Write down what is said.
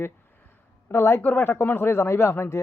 একটা লাইক করবা, একটা কমেন্ট করি জানাইবা আপনাইন্তে।